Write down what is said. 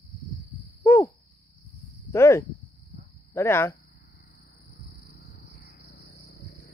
Tê. Đây nè.